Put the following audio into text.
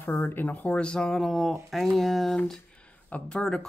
In a horizontal and a vertical.